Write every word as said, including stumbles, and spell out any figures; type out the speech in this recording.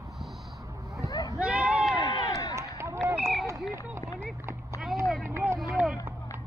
Yeah! Thank you very much.